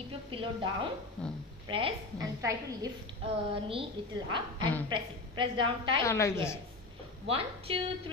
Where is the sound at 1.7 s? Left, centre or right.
Right.